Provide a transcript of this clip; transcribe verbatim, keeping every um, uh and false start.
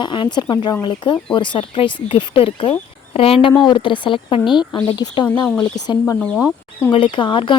Answer பண்ணுறவங்களுக்கு ஒரு surprise gift இருக்குது. ரேண்டமாக ஒருத்தரை செலக்ட் பண்ணி அந்த கிஃப்ட்டை வந்து அவங்களுக்கு சென்ட் பண்ணுவோம். உங்களுக்கு ஆர்கான்.